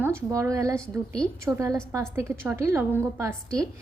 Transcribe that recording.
বড় এলাচ 2টি, ছোটো এলাচ 5 থেকে 6টি, লবঙ্গ 5টি।